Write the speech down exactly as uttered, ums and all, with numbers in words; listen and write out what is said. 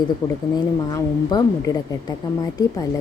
ഇത് കൊടുക്കുന്നതിന് മുമ്പ് മുടിയുടെ കെട്ടൊക്കെ മാറ്റി പല.